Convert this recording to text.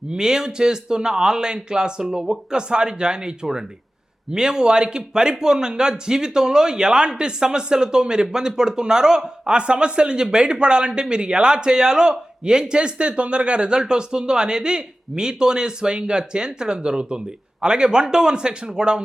మేము చేస్తున్న ఆన్లైన్ క్లాసుల్లో ఒక్కసారి జాయిన్ అయ్యి చూడండి. మేము వారికి పరిపూర్ణంగా జీవితంలో ఎలాంటి సమస్యలతో మీరు ఇబ్బంది పడుతున్నారో ఆ సమస్యల నుంచి బయటపడాలంటే మీరు ఎలా చేయాలో, ఏం చేస్తే తొందరగా రిజల్ట్ వస్తుందో అనేది మీతోనే స్వయంగా చేయించడం జరుగుతుంది. అలాగే 1-to-1 section కూడా.